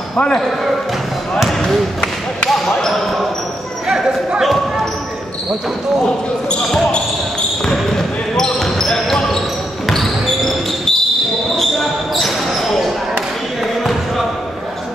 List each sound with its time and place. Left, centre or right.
0.1 s speech: left
3.8 s a sound: centre
4.4 s basketball bounce: centre
8.4 s basketball bounce: centre
12.2 s basketball bounce: centre